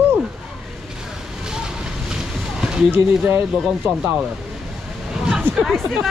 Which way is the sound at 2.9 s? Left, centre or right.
Right.